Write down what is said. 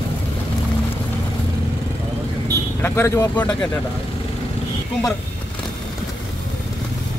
ഇടയ്ക്കൊരു ചുവപ്പ് കൊണ്ടൊക്കെ ഉണ്ട് കേട്ടോ. കുമ്പർ.